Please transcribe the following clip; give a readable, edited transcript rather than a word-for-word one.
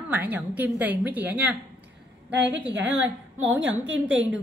Mã nhẫn kim tiền mấy chị ạ nha. Đây các chị gái ơi, mẫu nhẫn kim tiền được.